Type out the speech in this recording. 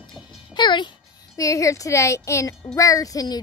Hey everybody, we are here today in Raritan, New